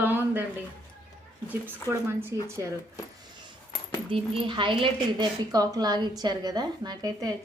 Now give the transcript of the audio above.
బాగుందండి. జిప్స్ కూడా మంచిగా ఇచ్చారు. దీనికి హైలైట్ ఇదే, పికాక్ లాగా ఇచ్చారు కదా, నాకైతే.